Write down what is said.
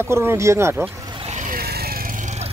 Koro nondiek ng'ato.